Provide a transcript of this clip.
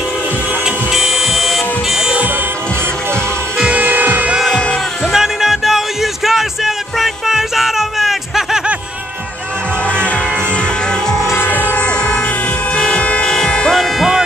The $99 used car sale at Frank Myers Automax. Find a car.